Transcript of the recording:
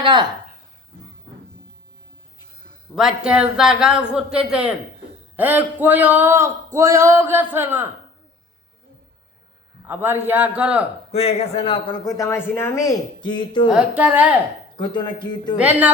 বাচ্চার জায়গা ফুটে দেন, এ কয়ও কয়ও গেছে না, আবার ইয়া করো। কয়ে গেছে না, ওখানে কইতাম আইছি না আমি কি তো। রে। কইতো না কি তো। বেনা।